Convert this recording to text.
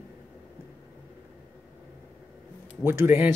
What do the hand